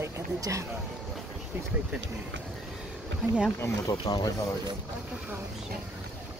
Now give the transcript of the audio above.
Ka na dyan. Please pay attention. Ayan. Nem mutatnám, hogy nehogy.